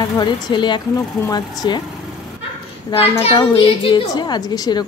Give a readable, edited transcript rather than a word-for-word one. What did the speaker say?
ঘরে ছেলে এখনো ঘুমাচ্ছে, রান্নাটাও হয়ে গিয়েছে। আজকে সেরকম।